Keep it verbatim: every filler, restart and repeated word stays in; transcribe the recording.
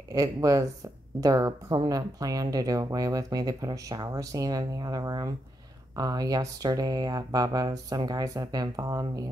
It was their permanent plan to do away with me. They put a shower scene in the other room. Uh, yesterday at Bubba's, some guys have been following me.